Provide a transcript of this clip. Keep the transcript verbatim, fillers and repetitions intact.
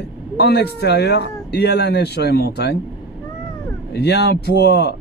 En extérieur, il y a la neige sur les montagnes. Il y a un poids.